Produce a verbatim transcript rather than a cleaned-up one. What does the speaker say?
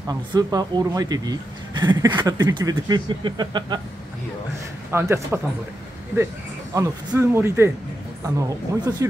あのスーパーオールマイティでいい？勝手に決めてる。いいよ。あ、じゃあスパサンドで。で、あの普通盛りで、あのお味噌汁。